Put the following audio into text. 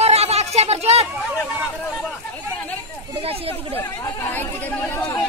अक्षय प्रज्योत कुठे जाशील तिकडे?